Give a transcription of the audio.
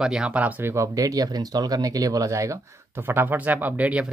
बाद यहाँ पर आप सभी को अपडेट या फिर इंस्टॉल करने के लिए बोला जाएगा, तो फटाफट से आप अपडेट या फिर।